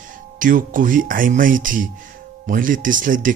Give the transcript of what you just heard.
त्यो कोही आइमाई थिए। मैले त्यसलाई।